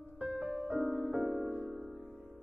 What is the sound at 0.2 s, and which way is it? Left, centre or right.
Music, right.